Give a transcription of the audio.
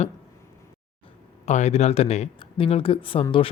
ആയതിനാൽ തന്നെ നിങ്ങൾക്ക് സന്തോഷം.